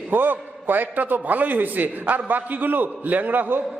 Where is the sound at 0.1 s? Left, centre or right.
Right.